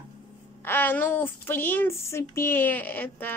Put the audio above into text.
Ну, в принципе, это.